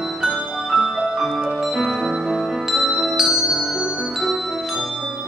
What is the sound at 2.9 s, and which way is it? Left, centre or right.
Glockenspiel, centre.